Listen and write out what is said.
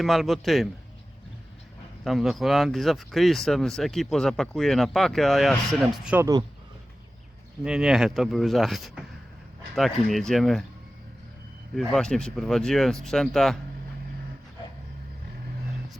Albo tym. Tam do Holandii za Chrisem z ekipą zapakuję na pakę, a ja z synem z przodu. Nie, nie, to był żart. Takim jedziemy. Już właśnie przyprowadziłem sprzęta.